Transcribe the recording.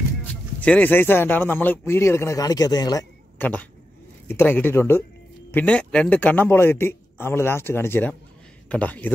ചെറിയ സൈസായതുകൊണ്ടാണ് നമ്മൾ വീഡിയോ എടുക്കണത് കാണിക്കാത്തത് ഞങ്ങളെ. കണ്ട, ഇത്രയും കിട്ടിയിട്ടുണ്ട്. പിന്നെ 2 കണ്ണമ്പോള കിട്ടി, നമ്മൾ ലാസ്റ്റ് കാണിച്ചു തരാം. കണ്ട, ഇത്.